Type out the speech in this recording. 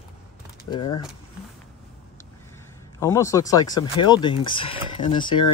There. Almost looks like some hail dinks in this area.